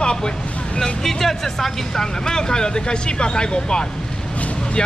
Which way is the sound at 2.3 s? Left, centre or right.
Left.